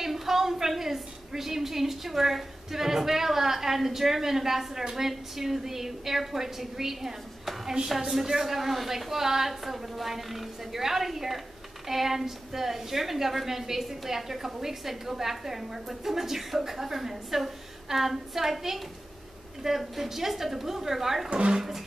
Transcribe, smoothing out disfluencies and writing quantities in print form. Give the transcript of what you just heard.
Home from his regime change tour to Venezuela, and the German ambassador went to the airport to greet him. And so the Maduro government was like, well, that's over the line, and they said, you're out of here. And the German government basically, after a couple weeks, said, go back there and work with the Maduro government. So I think the gist of the Bloomberg article was this.